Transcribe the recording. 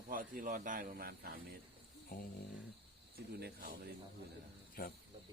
เพาะที่รอดได้ประมาณ3 เมตร อ๋อ ที่ดูในข่าวไม่ได้พูดเลยนะครับ